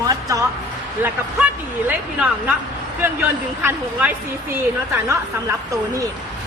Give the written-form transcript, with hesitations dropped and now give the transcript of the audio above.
เจาะ แล้วก็พอดีเลยพี่น้องเนาะเครื่องยนต์1,600 ซีซีเนาะจ้ะเนาะสำหรับตัวนี้